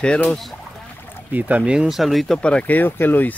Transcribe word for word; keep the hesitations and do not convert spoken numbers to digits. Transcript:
Y también un saludito para aquellos que lo hicieron.